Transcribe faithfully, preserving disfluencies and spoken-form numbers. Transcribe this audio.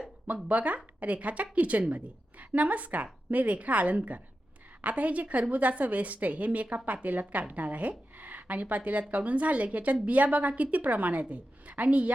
मग बघा रेखाच्या किचनमध्ये. नमस्कार, मी रेखा आळंदकर. आता हे जे खरबुजाचं वेस्ट आहे हे मी एका पातेल्यात काढणार आहे आणि पातेल्यात काढून झालं की याच्यात बिया बघा किती प्रमाणात आहे आणि या.